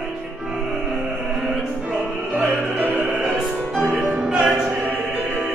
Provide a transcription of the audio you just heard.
I can act from lioness with magic.